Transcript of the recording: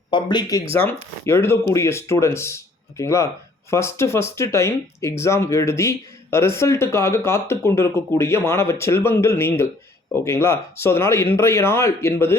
Public exam எழுதக்கூடிய students, ஓகேங்களா? First time exam எழுதி ரிசல்ட்டுக்காக காத்து கொண்டிருக்கக்கூடிய மாணவ செல்வங்கள் நீங்கள், ஓகேங்களா? ஸோ அதனால் இன்றைய நாள் என்பது.